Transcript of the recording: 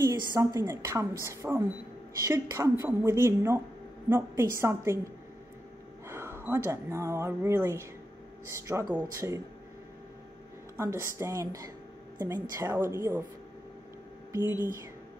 Is something that should come from within, not be something, I don't know, I really struggle to understand the mentality of beauty.